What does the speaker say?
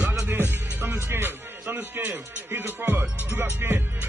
Dance, Thunder scam, thunder scam. He's a fraud. You got scammed.